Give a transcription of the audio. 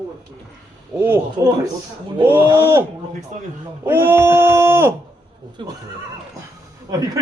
오! 오! 오! 어떻게 버텨?